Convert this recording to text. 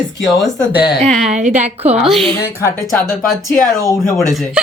কি অবস্থা দেখ। হ্যাঁ, এই দেখো। আমি এখানে খাটে চাদর পাচ্ছি আর ও উঠে পড়েছে।